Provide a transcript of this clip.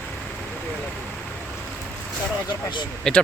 13,500। এটা।